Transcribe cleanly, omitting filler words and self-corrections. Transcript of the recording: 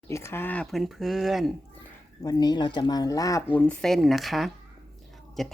ดีค่ะเพื่อนๆ วันนี้เราจะมาลาบวุ้นเส้นนะคะ จะ